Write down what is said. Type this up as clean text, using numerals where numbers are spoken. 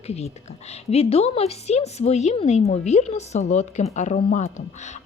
Квітка відома всім своїм неймовірно солодким ароматом.